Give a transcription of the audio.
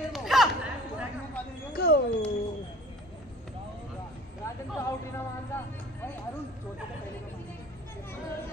Go.